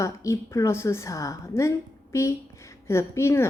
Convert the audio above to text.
2 플러스 4는 B. 그래서 B는